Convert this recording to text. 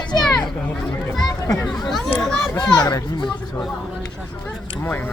Weź mi nagraj, nie myśl. To moje.